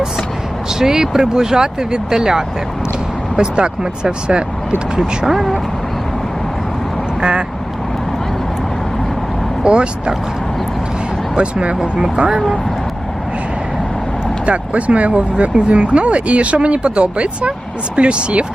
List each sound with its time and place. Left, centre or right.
0.8 s speech: centre
4.9 s speech: centre
7.2 s speech: right
9.6 s speech: right
11.3 s speech: right
14.4 s speech: right